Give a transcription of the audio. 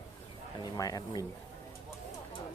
อันนี้ My Admin.